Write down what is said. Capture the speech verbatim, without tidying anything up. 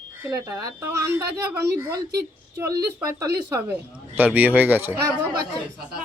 ছেলেটার। আর তাও আন্দাজে আমি বলছি চল্লিশ পঁয়তাল্লিশ হবে। তার বিয়ে হয়ে গেছে? হ্যাঁ, বউ বাচ্চা।